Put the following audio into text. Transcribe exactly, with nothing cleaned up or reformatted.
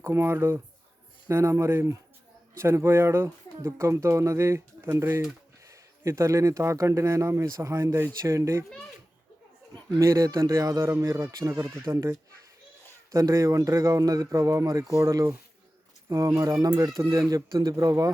కుమారుడు నైనా మరి చనిపోయాడు, దుఃఖంతో ఉన్నది తండ్రి. ఈ తల్లిని తాకండి నైనా, మీ సహాయం దయచేయండి. మీరే తండ్రి ఆధారం, మీరు రక్షణకర్త తండ్రి. తండ్రి ఒంటరిగా ఉన్నది ప్రభా, మరి కోడలు ఆ, మరి అన్నం పెడుతుంది అని చెప్తుంది ప్రభా.